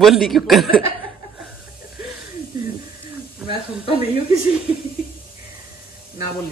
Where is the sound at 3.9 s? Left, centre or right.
Left.